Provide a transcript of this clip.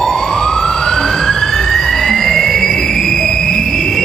(no speech)